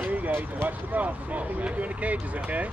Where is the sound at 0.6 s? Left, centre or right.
Right.